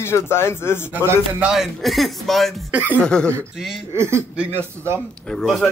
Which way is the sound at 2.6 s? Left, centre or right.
Right.